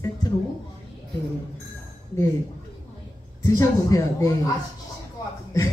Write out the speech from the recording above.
세트로 네, 드셔보세요. 네. 다 시키실 것 같은데.